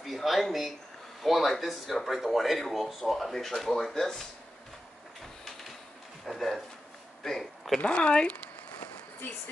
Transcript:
Behind me, going like this is going to break the 180 rule, so I make sure I go like this, and then bing. Good night.